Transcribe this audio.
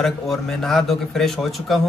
और मैं नहा धो के फ्रेश हो चुका हूँ।